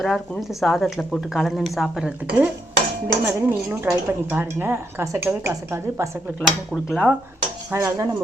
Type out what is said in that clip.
இருக்கும் இது சாதத்தில் போட்டு கலந்துன்னு சாப்பிட்றதுக்கு. இதே மாதிரி நீங்களும் ட்ரை பண்ணி பாருங்கள். கசக்கவே கசக்காது, பசங்களுக்கெல்லாமும் கொடுக்கலாம். அதனால தான் நம்ம.